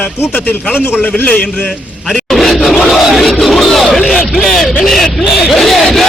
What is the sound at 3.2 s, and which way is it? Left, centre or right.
Crowd, centre.